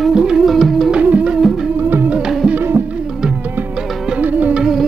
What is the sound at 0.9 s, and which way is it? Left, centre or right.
Music, centre.